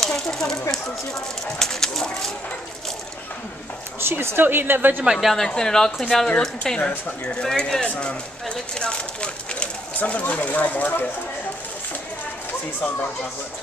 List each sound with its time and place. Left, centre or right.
0.0 s speech: centre
4.0 s a woman's voice: right
5.4 s speech: centre; by 11.0 s left
12.8 s speech: left